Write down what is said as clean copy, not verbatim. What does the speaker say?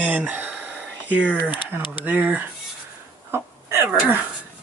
And here and over there. However,